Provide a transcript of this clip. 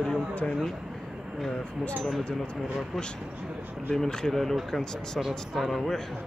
اليوم الثاني في مصلى مدينة مراكش اللي من خلاله كانت صلاة التراويح.